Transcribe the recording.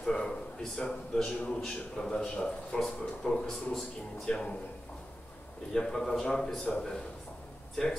Писать даже лучше, продолжать, просто только с русскими темами. И я продолжал писать этот текст.